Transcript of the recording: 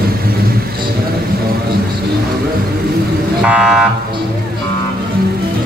Santa Claus is coming.